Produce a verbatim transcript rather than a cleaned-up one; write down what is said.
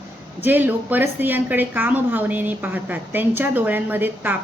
जे लोक परस्त्रियांकडे कामभावनेने पाहतात त्यांच्या डोळ्यांमध्ये ताप.